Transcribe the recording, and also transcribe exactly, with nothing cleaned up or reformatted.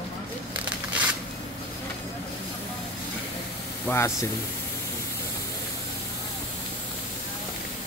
Pas ini.